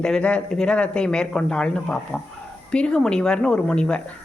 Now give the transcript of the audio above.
இந்த விரதத்தை மேற்கொண்டாள்னு பார்ப்போம். பிருகு முனிவர்னு ஒரு முனிவர்.